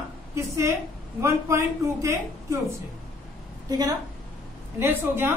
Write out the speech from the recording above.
किससे, 1.2 के क्यूब से, ठीक है ना, लेस हो गया।